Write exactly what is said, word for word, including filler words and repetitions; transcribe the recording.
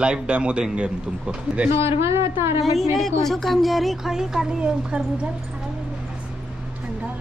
Live demo देंगे हम तुमको। नॉर्मल बता रहा, बट मेरे को कुछ कमजोरी खाई खाली खरबूजा खा ले, ठंडा।